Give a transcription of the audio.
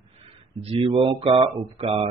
जीवों का उपकार।